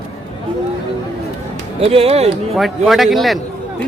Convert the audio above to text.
কয়টা কিনলেন?